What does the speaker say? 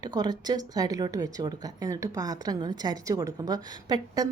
കുറച്ച് സൈഡിലോട്ട് വെച്ച് കൊടുക്കുക. എന്നിട്ട് പാത്രം ഇങ്ങനെ ചരിച്ച് കൊടുക്കുമ്പോൾ പെട്ടെന്ന്.